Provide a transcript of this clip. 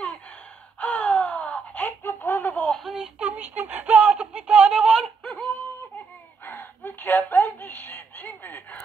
Ha, hep bir burnum olsun istemiştim ve artık bir tane var. Mükemmel bir şey değil mi?